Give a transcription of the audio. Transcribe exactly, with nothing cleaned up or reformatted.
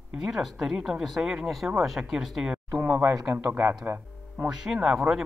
Vyras tarytum visai ir nesiruošia kirsti Tumo Vaižganto gatvę. Мужчина вроде.